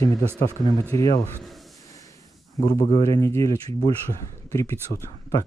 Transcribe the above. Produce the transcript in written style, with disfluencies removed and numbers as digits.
Всеми доставками материалов, грубо говоря, неделя, чуть больше, 3500. Так.